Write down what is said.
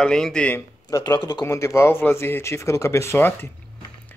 Além da troca do comando de válvulas e retífica do cabeçote.